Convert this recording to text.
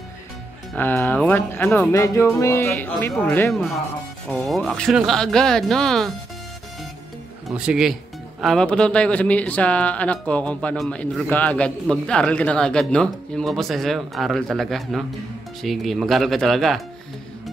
Mga, ano, medyo may problema. Oo, aksyon ng kaagad, no? O, sige. Mapatuloy tayo ko sa anak ko kung paano ma-enroll ka agad. Mag-aral ka na kaagad, no? Yung mga basta sa'yo, aral talaga, no? Sige, mag-aral ka talaga.